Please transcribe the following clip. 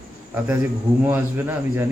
তাতে আজকে ঘুমও আসবে না, আমি জানি।